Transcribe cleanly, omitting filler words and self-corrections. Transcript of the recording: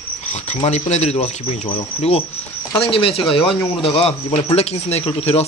간만에 이쁜 애들이 들어와서 기분이 좋아요. 그리고 하는 김에 제가 애완용으로다가 이번에 black king snake를 또 데려왔.